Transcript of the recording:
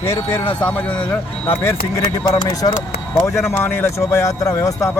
పేరు పేరున సామాజిక. నా పేరు సింగిరెడ్డి పరమేశ్వర్, బహుజన మహనీయుల శోభయాత్ర వ్యవస్థాపక.